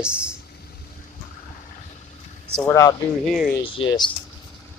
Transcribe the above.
So what I'll do here is just